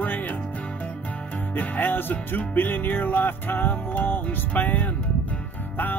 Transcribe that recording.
It has a 2 billion year lifetime long span.